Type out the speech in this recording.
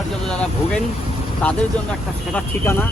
জন্য যারা ভোগেন তাদের জন্য একটা সেরা ঠিকানা।